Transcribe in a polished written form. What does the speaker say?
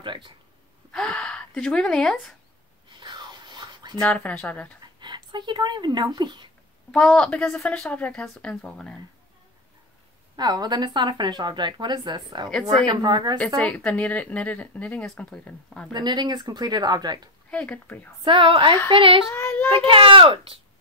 Object. Did you weave in the ends? Not a finished object. It's like you don't even know me. Well, because the finished object has ends woven in. Oh, well then it's not a finished object. What is this? A work in progress? It's the knitting is completed object. The knitting is completed object. Hey, good for you. So I finished the couch!